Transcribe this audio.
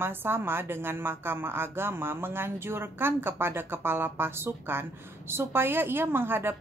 Bersama-sama dengan Mahkamah Agama menganjurkan kepada kepala pasukan supaya ia menghadap.